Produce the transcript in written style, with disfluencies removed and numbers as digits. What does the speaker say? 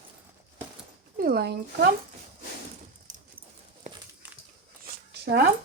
Біленька. Ще.